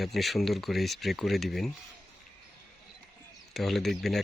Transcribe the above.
আপনি সুন্দর করে স্প্রে করে দিবেন, তাহলে দেখবেন।